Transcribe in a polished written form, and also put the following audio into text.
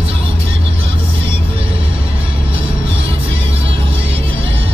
Don't keep another secret.